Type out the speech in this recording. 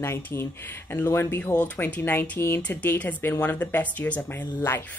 And lo and behold, 2019 to date has been one of the best years of my life.